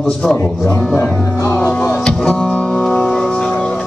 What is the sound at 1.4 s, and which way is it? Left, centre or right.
Music, left.